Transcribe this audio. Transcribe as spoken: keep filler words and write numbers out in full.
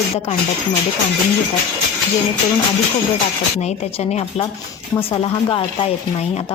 एकदा कांड्यामध्ये कांडून घेतात, जेणेकरून आधी खोबरं टाकत नाही, त्याच्याने आपला मसाला हा गाळता येत नाही. आता.